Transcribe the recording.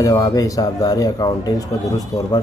जवाब है हिसाबदारी अकाउंटिंग को दुरुस्त तौर पर।